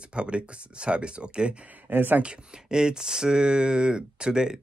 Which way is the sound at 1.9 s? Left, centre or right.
Right.